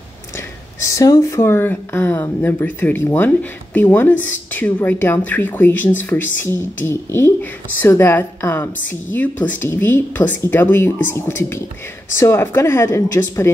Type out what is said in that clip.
So for number 31, they want us to write down three equations for CDE so that CU plus DV plus EW is equal to B. So I've gone ahead and just put